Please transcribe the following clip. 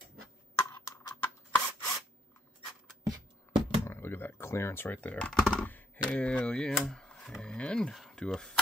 All right, look at that clearance right there. Hell yeah. And do a